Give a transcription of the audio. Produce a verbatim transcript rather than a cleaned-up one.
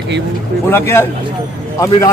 ওনাকে আমি।